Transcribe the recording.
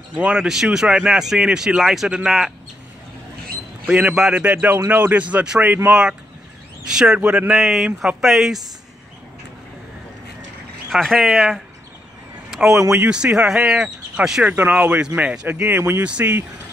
One of the shoots right now, seeing if she likes it or not. For anybody that don't know, this is a trademark shirt with a name, her face, her hair. Oh, and when you see her hair, her shirt gonna always match. Again, when you see